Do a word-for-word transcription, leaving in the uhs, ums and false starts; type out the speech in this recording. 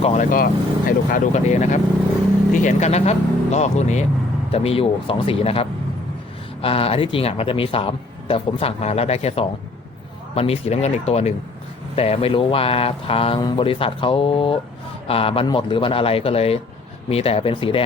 กล่องอะไรก็ให้ลูกค้าดูกันเองนะครับ ที่เห็นกันนะครับรอกรุ่นนี้จะมีอยู่ สอง สีนะครับ อ่าอันที่จริงอ่ะมันจะมี สาม แต่ผมสั่งมาแล้วได้แค่ สอง มันมีสีน้ำเงินอีกตัวหนึ่ง แต่ไม่รู้ว่าทางบริษัทเขาอ่ามันหมดหรือมันอะไรก็เลย มีแต่เป็นสีแดง